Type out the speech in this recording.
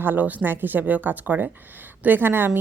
ভালো স্ন্যাক হিসেবেও কাজ করে। তো এখানে আমি